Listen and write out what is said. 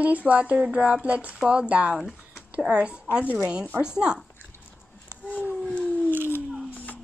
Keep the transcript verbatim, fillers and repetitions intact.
These water droplets fall down to earth as rain or snow.